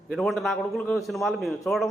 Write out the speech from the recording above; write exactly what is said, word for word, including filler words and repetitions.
ఇటువంటి నా కొడుకుల సినిమాలు మేము చూడము.